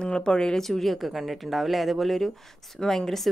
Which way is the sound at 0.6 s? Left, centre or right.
Centre.